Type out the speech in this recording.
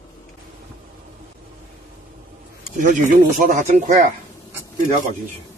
这小九九炉烧的还真快啊！面条搞进去。